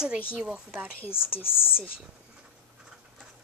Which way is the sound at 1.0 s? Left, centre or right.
Left.